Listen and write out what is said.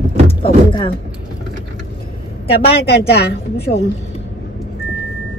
ขอบคุณค่ะ กลับบ้านกันจ้ะคุณผู้ชม